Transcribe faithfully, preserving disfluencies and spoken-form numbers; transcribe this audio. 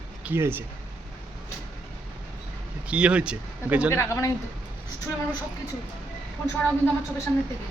কি হয়েছে? কি হয়েছে মুখের জল? রাখাবো না কিন্তু, ছুঁড়ে মারবো সব কিছু। ফোন সরাও কিন্তু আমার চোখের সামনে থেকে।